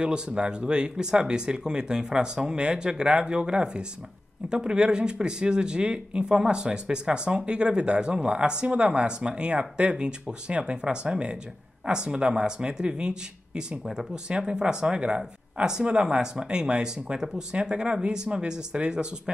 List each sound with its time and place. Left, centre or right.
0.0 s speech: centre